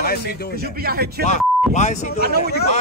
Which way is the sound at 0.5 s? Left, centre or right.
Right.